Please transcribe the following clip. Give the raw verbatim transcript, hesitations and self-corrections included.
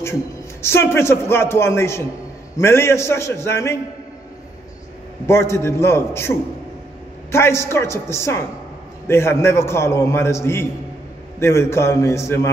Truth. Son Prince of God to our nation. Melia Sasha Zaiming, birthed in love, truth. Tie skirts of the sun. They have never called our mothers the Eve. They will call me and say, my